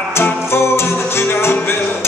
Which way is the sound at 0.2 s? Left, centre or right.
Left.